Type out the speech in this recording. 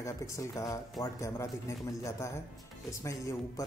Megapixel का quad camera देखने को मिल जाता है। इसमें ये ऊपर।